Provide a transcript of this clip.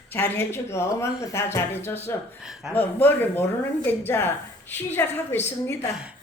잘해주고 엄한 거 다 잘해줘서 뭐를 모르는 게 이제 시작하고 있습니다.